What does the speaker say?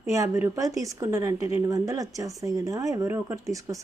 50 రూపాయలు తీసుకున్నారంటే 200 వచ్చేస్తాయి కదా, ఎవరో ఒకరు తీసుకొస్తారు.